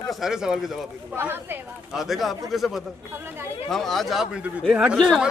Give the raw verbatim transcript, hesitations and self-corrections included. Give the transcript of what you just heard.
सारे सवाल के जवाब दे दूंगा। हाँ देखा, आपको कैसे पता? हाँ आज आप इंटरव्यू। हट।